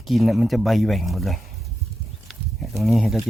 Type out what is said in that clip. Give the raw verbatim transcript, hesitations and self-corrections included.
กินน่ะมันจะใบแหว่งหมดเลย ตรงนี้เราจะ